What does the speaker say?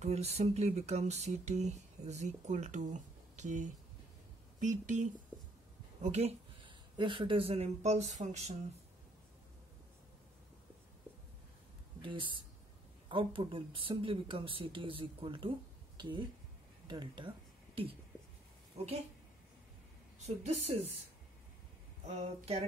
Will simply become CT is equal to KPT. Okay, if it is an impulse function, this output will simply become CT is equal to K delta T. Okay, so this is a character.